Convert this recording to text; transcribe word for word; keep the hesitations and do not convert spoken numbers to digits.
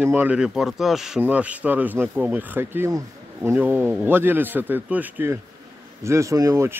Снимали репортаж, наш старый знакомый Хаким, у него владелец этой точки, здесь у него.